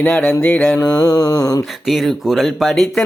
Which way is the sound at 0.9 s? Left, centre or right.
Left.